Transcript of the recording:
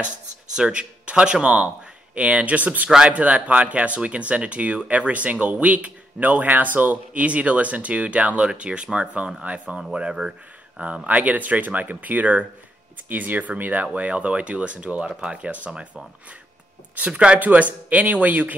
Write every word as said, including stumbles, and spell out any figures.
Search Touch 'Em All, and just subscribe to that podcast so we can send it to you every single week. No hassle, easy to listen to. Download it to your smartphone, iPhone, whatever. Um, I get it straight to my computer. It's easier for me that way, although I do listen to a lot of podcasts on my phone. Subscribe to us any way you can.